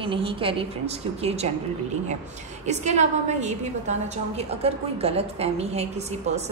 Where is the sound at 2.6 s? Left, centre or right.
Centre.